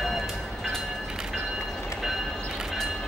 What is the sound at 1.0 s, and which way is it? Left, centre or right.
Train, centre.